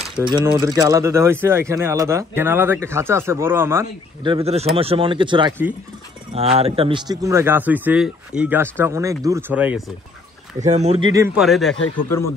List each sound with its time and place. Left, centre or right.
0.2 s speech: centre
10.6 s speech: right
11.3 s a man's voice: centre
11.7 s speech: left